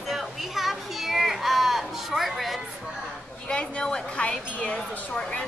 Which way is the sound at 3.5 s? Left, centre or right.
Centre.